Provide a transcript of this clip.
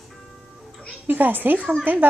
You gotta say something.